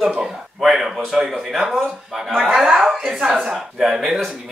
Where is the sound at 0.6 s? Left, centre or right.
Centre.